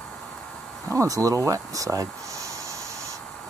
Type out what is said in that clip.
That one's a little wet inside.